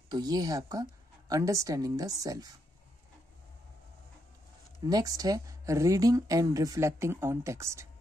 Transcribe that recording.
तो ये है आपका understanding the self. Next है reading and reflecting on text.